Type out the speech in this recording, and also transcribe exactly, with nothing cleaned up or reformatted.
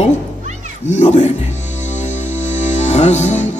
No bene.